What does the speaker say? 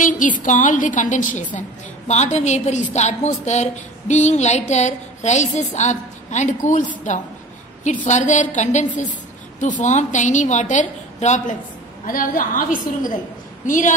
Is called condensation. Water vapor is the atmosphere being lighter, rises up and cools down. It further condenses to form tiny water droplets. அதாவது ஆவி சுருங்குதல். நீரா.